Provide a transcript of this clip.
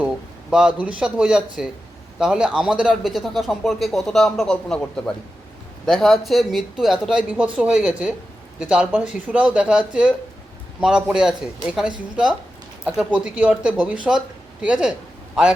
বা ধূলিসাৎ হয়ে যাচ্ছে, তাহলে আমাদের আর বেঁচে থাকা সম্পর্কে কতটা আমরা কল্পনা করতে পারি? দেখা যাচ্ছে মৃত্যু এতটাই বীভৎস হয়ে গেছে যে চারপাশে শিশুরাও দেখা যাচ্ছে মারা পড়ে আছে। এখানে শিশুটা একটা প্রতীকী অর্থে ভবিষ্যৎ, ঠিক আছে? আর।